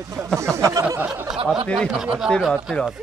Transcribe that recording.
合ってるやん。合ってる合ってる合ってる。